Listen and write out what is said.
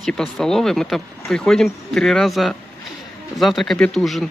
Типа столовой. Мы там приходим 3 раза: завтрак, обед, ужин.